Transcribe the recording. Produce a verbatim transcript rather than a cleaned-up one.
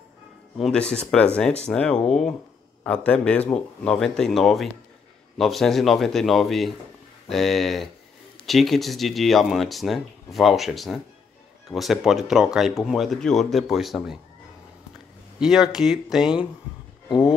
Um desses presentes, né? Ou até mesmo noventa e nove, novecentos e noventa e nove, é, tickets de diamantes, né? Vouchers, né? Que você pode trocar aí por moeda de ouro depois também. E aqui tem o